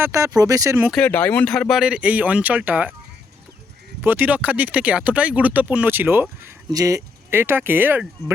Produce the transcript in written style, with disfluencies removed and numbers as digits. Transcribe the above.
তার প্রবেশের মুখে ডায়মন্ড হারবারের এই অঞ্চলটা প্রতিরক্ষার দিক থেকে এতটাই গুরুত্বপূর্ণ ছিল যে এটাকে।